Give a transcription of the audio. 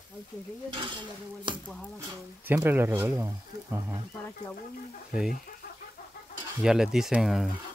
Al quesillo siempre le revuelven cuajada, creo. Siempre le revuelven. Sí. Ajá. Para que abunde. Sí. Ya les dicen.